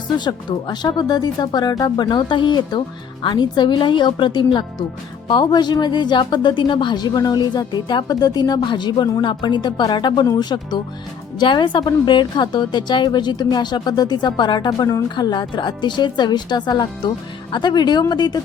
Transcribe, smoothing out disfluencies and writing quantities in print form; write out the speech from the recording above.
असू शकतो. अशा पद्धतीचा पराठा बनवताही येतो आणि चवीलाही अप्रतिम लागतो. पावभाजीमध्ये ज्या पद्धतीनं भाजी बनवली जाते त्या पद्धतीनं भाजी बनवून आपण इथं पराठा बनवू शकतो. ज्यावेळेस आपण ब्रेड खातो त्याच्याऐवजी तुम्ही अशा पद्धतीचा पराठा बनवून खाल्ला तर अतिशय चविष्ट असा लागतो. आता व्हिडिओमध्ये इथे.